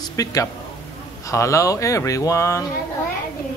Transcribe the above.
Speak up. Hello everyone. Hello.